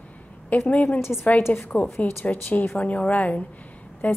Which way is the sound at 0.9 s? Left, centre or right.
Left.